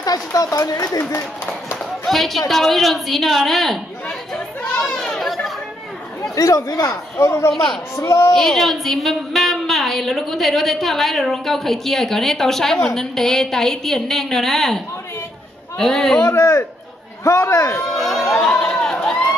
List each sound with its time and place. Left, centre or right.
0.0 s speech: left
2.0 s a woman's voice: centre
4.3 s chatter: centre
6.3 s a man's voice: left
7.2 s a man's voice: left
8.3 s a woman's voice: centre
15.8 s a woman's voice: centre
16.3 s a man's voice: left
17.7 s crowd: centre